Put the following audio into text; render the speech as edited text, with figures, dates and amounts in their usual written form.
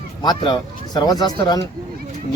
मात्र सर्वात जास्त रन.